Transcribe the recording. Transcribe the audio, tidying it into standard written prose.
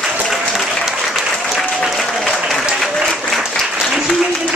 And she made a